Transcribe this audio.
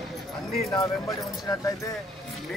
అన్నీ నా వెంబడి ఉంచినట్లయితే.